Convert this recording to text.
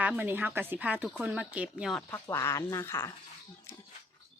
มื้อนี้เฮากะสิพาทุกคนมาเก็บยอดผักหวานนะคะ